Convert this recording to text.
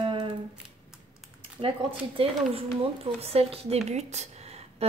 La quantité, donc je vous montre pour celles qui débutent.